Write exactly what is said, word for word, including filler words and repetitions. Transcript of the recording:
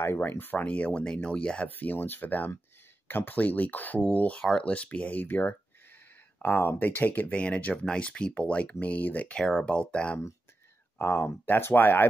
Right in front of you when they know you have feelings for them. Completely cruel, heartless behavior. Um, they take advantage of nice people like me that care about them. Um, that's why I've